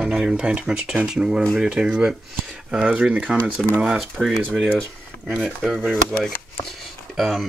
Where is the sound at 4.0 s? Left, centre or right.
Centre.